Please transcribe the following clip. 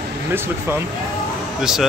Misselijk van. Dus